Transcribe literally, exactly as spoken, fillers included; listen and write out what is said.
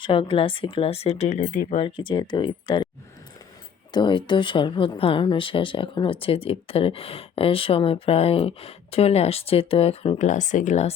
সব গ্লাসে গ্লাসে ঢেলে দিব আর কি, যেহেতু ইফতার। তো এই তো শরবত বানানো শেষ, এখন হচ্ছে ইফতারের সময় প্রায় চলে আসছে। তো এখন গ্লাসে গ্লাস।